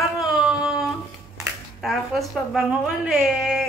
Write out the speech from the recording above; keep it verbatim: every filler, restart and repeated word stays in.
Bango. Tapos pabango uli.